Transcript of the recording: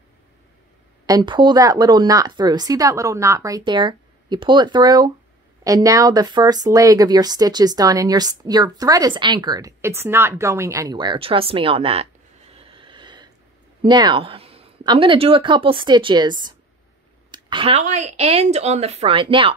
and pull that little knot through. See that little knot right there? You pull it through, and now the first leg of your stitch is done, and your thread is anchored. It's not going anywhere. Trust me on that. Now, I'm going to do a couple stitches. How I end on the front. Now,